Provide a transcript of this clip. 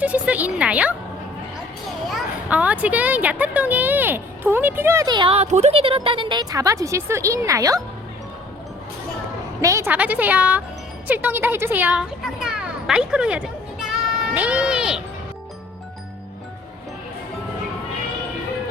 주실 수 있나요? 어디에요? 지금 야탑동에 도움이 필요하대요. 도둑이 들었다는데 잡아주실 수 있나요? 네, 잡아주세요. 출동이다 해주세요. 마이크로 해야죠. 네.